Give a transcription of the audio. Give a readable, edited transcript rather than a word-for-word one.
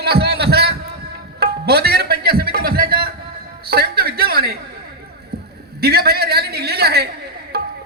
मसळा बौद्धजन पंचायत समिती मसळ्याच्या संयुक्त विद्यमाने दिव्य भव्य रॅली निघलेली आहे.